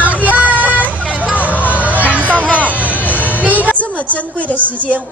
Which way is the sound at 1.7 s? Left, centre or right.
Right.